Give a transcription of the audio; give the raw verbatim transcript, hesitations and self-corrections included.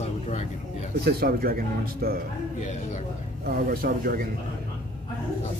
Cyber Dragon, yeah. It says Cyber Dragon Monster. Yeah, exactly. Oh, I've got Cyber Dragon. Uh,